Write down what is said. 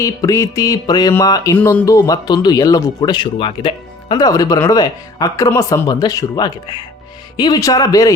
ಪ್ರೀತಿ, ಪ್ರೇಮ, ಇನ್ನೊಂದು ಮತ್ತೊಂದು ಎಲ್ಲವೂ ಕೂಡ ಶುರುವಾಗಿದೆ. ಅಂದ್ರೆ ಅವರಿಬ್ಬರ ನಡುವೆ ಅಕ್ರಮ ಸಂಬಂಧ ಶುರುವಾಗಿದೆ. ಈ ವಿಚಾರ ಬೇರೆ.